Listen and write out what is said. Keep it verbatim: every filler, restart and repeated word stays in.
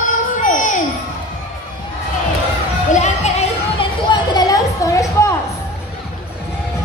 Friends. Boleh angkat air tu dan tuang ke dalam storage box.